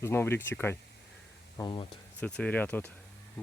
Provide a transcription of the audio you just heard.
Знов рік чекай. От. Це цей ряд от.